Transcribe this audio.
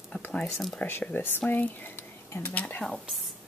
Apply some pressure this way, and that helps.